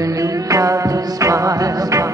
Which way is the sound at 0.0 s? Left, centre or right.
Right.